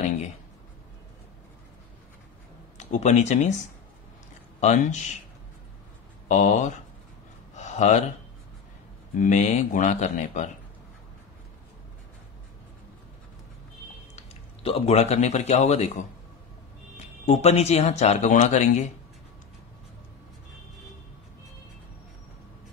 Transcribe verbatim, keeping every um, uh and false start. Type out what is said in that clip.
करेंगे। ऊपर नीचे मीन्स अंश और हर में गुणा करने पर। तो अब गुणा करने पर क्या होगा, देखो ऊपर नीचे यहां चार का गुणा करेंगे।